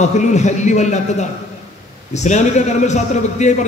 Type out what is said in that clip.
അഹ്ലുൽ ഹല്ലി വൽ അഖ്ദാണ്. ഇസ്ലാമിക കർമ്മശാസ്ത്ര വ്യക്തിയായി.